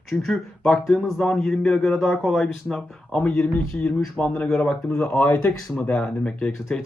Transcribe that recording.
Çünkü baktığımız zaman 21'e göre daha kolay bir sınav ama 22-23 bandına göre baktığımızda AYT kısmını değerlendirmek gerekirse, TYT.